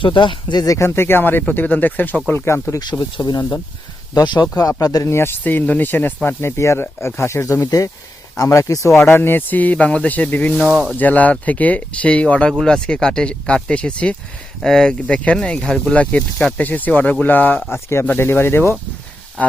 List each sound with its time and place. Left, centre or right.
0.4 s speech: left
0.7 s speech: left
2.3 s speech: left
3.0 s speech: left
4.1 s speech: left
4.8 s speech: left
5.0 s speech: left
5.4 s speech: left
6.2 s speech: left
9.0 s speech: left
17.7 s speech: left
19.4 s speech: centre